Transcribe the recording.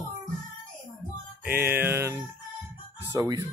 And so we